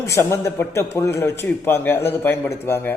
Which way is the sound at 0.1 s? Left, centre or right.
Left.